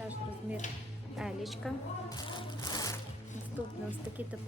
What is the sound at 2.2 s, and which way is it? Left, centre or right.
Music, centre.